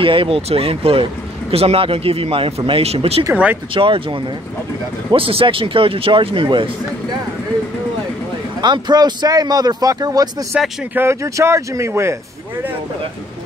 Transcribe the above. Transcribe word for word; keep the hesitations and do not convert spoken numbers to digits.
Able to input because I'm not going to give you my information, but you can write the charge on there. I'll do that then. What's the section code you're charging me with? Sit down. There's no, like, like, I'm pro se, motherfucker. What's the section code you're charging me with? Where'd that go?